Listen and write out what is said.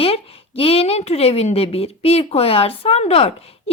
G'nin türevinde 1. 1 koyarsan 4.